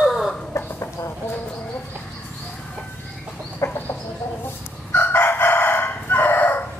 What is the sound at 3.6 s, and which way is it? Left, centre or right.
Chicken, left.